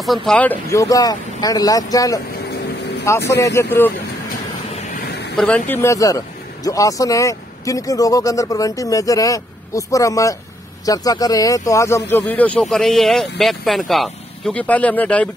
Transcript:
Third yoga and lifestyle asana as a preventive measure, जो आसन है किन किन रोगों के अंदर प्रिवेंटिव मेजर है उस पर हम चर्चा कर रहे हैं। तो आज हम जो वीडियो शो कर रहे हैं ये है बैक पेन का, क्योंकि पहले हमने डायबिटीज।